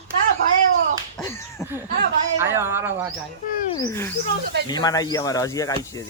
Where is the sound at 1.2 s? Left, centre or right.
Centre.